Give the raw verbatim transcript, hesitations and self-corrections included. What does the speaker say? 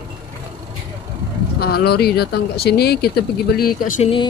Ha, lori datang kat sini, kita pergi beli kat sini.